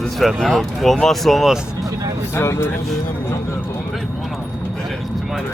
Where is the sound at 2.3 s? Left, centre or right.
Left.